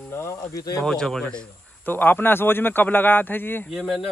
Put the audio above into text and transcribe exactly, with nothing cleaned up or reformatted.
ना अभी तो ये बहुत जबरदस्त। तो आपने असोज में कब लगाया था जी ये? ये मैंने?